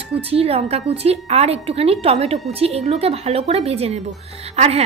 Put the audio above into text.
কুচি, লঙ্কা কুচি আর একটুখানি টমেটো কুচি, এগুলোকে ভালো করে ভেজে নেব। আর হ্যাঁ,